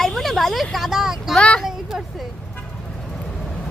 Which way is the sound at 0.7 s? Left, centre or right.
Centre.